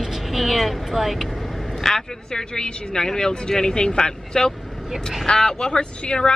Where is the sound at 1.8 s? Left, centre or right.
Centre.